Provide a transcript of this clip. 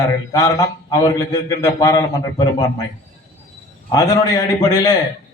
காரணம், அவர்களுக்கு இருக்கின்ற பாராளுமன்ற பெரும்பான்மை. அதனுடைய அடிப்படையிலே.